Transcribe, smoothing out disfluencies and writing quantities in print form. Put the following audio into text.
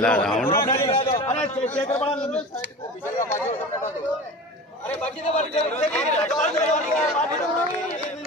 Round.